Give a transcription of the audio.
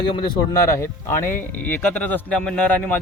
बागेमध्ये सोडणार आहेत आणि एकत्रच असल्यामुळे नर आणि मादी.